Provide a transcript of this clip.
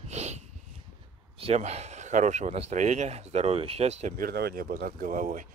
Всем хорошего настроения, здоровья, счастья, мирного неба над головой.